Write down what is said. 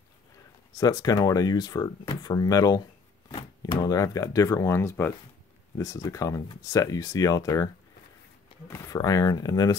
So that's kind of what I use for metal. You know, I've got different ones, but this is a common set you see out there for iron. And then this